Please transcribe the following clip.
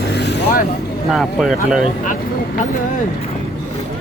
หน้าเปิดเลย อัดลูกคันเลย